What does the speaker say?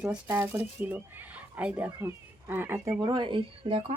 10 টাকা করে কিলো। এই দেখো এত বড়, এই দেখো।